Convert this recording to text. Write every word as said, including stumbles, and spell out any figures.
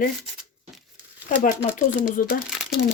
Kabartma tozumuzu da unumuzun.